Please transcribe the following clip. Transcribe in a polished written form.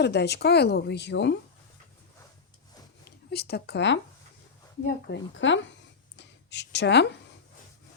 Сердечко I love you. Ось таке. М'якеньке. Ще.